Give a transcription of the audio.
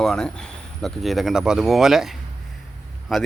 ആണ് ഇതൊക്കെ ചെയ്തേക്കേണ്ടത്. അപ്പോൾ അതുപോലെ.